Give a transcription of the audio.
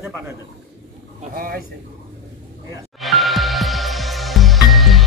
পাঠায় দেন। হ্যাঁ, আইছে।